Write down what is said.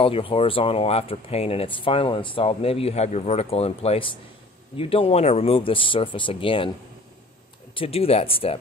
Your horizontal after paint and it's final installed, maybe you have your vertical in place. You don't want to remove this surface again to do that step.